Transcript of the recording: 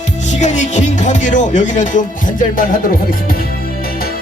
시간이 긴 관계로 여기는 좀 반절만 하도록 하겠습니다.